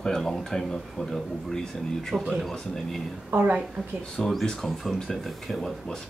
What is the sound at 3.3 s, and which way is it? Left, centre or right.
Speech, right.